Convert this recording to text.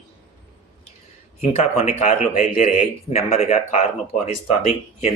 ఇంకా కొన్ని కార్లు బయలుదేరాయి. నెమ్మదిగా కారును పోనిస్తోంది.